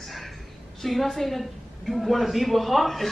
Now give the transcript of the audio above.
So you're not saying that you want to be with her?